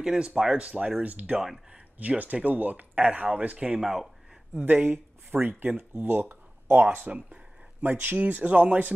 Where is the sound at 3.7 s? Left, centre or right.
Centre.